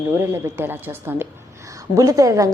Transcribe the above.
నోరెళ్లబెట్టేలా చేస్తోంది. బుల్లితెర.